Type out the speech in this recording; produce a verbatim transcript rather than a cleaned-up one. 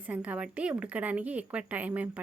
కాబట్టి ఉడకడానికి ఎక్కువ టైం ఏం.